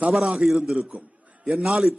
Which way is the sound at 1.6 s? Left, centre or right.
Centre.